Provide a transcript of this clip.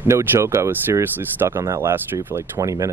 No joke, I was seriously stuck on that last street for like 20 minutes.